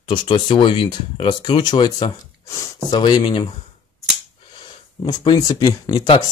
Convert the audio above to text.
То, что осевой винт раскручивается со временем. Ну, в принципе, не так.